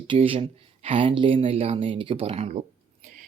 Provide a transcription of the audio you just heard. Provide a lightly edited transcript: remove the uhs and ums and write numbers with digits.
Situation handle ചെയ്യുന്നില്ല എന്നേ എനിക്ക് പറയാനുള്ളൂ.